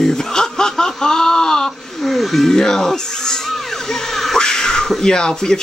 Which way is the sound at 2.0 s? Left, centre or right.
Centre.